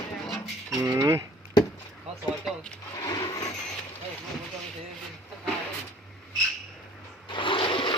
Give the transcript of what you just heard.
เขาสอนเจ้า เฮ้ย มันต้องใช้